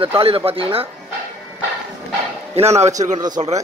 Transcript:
இந்த ட்ராலியில் பார்த்தீங்கன்னா என்ன நான் வச்சுருக்கேன்றத சொல்கிறேன்.